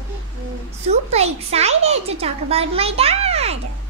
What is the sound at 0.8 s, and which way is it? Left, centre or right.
A child's voice, centre.